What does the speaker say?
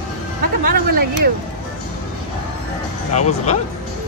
How come I don't win like you? That was luck.